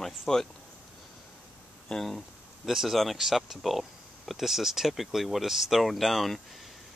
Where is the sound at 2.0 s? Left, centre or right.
Centre.